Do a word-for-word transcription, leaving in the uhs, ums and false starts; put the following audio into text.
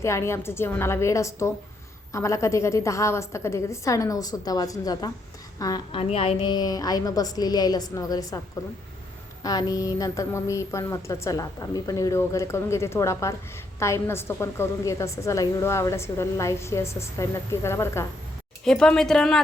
ते आणि आमचं जेवणाला वेळ असतो. आम्हाला कधी कधी दहा वाजता, कधी कधी साडेनऊसुद्धा वाजून जाता. आणि आईने आई मग बसलेली आई लसूण वगैरे साफ करून. आणि नंतर मग मी पण म्हटलं चला आता मी पण व्हिडिओ वगैरे करून घेते थोडाफार. टाईम नसतो पण करून घेत असतं. चला, व्हिडिओ आवडल्यास व्हिडिओला like, share, subscribe नक्की करा बरं का. हे पहा मित्रांनो.